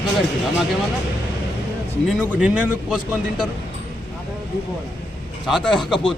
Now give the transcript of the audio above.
జరిగిందా మాకేమన్నా? నిన్నెందుకు కోసుకొని తింటారు? చేత కాకపోతే.